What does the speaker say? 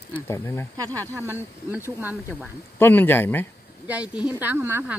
ตัดได้นะ ถ้ามันสุกมามันจะหวาน ต้นมันใหญ่ไหม ใหญ่ตี้หิมตางเข้ามาผ่า